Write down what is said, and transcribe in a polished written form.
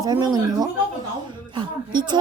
설명은요. 자,